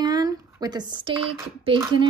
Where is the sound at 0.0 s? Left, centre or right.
Centre.